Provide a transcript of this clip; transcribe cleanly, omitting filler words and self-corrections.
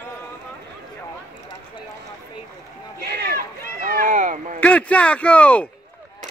Good tackle!